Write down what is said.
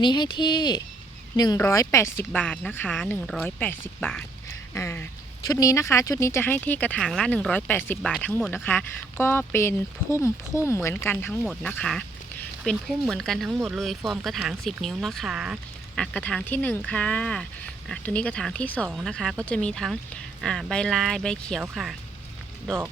นี้ให้ที่ 180 บาทนะคะ 180 บาท ชุดนี้นะคะ ชุดนี้จะให้ที่กระถางละ 180 บาททั้งหมดนะคะ ก็เป็นพุ่มพุ่มเหมือนกันทั้งหมดนะคะ เป็นพุ่มเหมือนกันทั้งหมดเลย ฟอร์มกระถาง 10 นิ้วนะคะอ่ะกระถางที่ 1 ค่ะอ่ะตัวนี้กระถางที่ 2 นะคะ ก็จะมีทั้ง ใบลายใบเขียวค่ะ ดอก